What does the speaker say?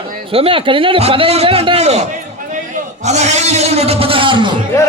స్వామి అక్కడ 15,000 అంటున్నాడు. 15,116.